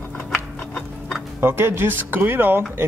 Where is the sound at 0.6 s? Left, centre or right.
Left.